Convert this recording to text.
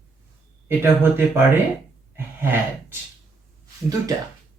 এটা হতে পারে হ্যাড, দুটা।